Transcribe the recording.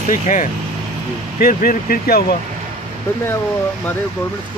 ठीक है। फिर क्या हुआ? फिर मैं वो हमारे गवर्नमेंट।